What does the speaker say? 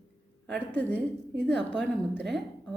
அடுத்தது இது அப்பான முத்திரை.